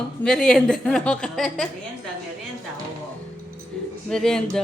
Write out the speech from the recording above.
Merienda na naman kami. Merienda, merienda, oo. Merienda.